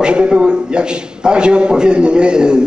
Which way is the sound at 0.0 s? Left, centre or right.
Right.